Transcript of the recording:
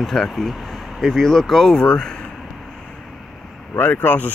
Kentucky. If you look over, right across the